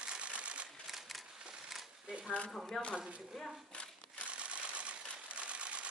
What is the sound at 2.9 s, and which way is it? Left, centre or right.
Speech, right.